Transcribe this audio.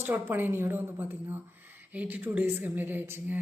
Start பண்ணி இன்னையோட வந்து பார்த்திங்கன்னா 82 டேஸ் கம்ப்ளீட் ஆகிடுச்சுங்க.